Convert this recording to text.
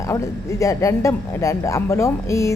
അവിടെ രണ്ട് അമ്പലവും ഈ.